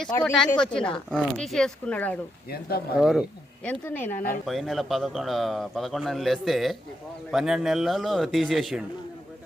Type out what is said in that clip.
తీసుకోవటానికి వచ్చిన తీసేసుకున్నాడు వాడు. ఎవరు? ఎంత నేనా? పై నెల 11 నెలలు వేస్తే 12 నెలల్లో తీసేసిండు.